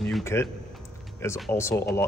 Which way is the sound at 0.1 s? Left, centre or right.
Centre.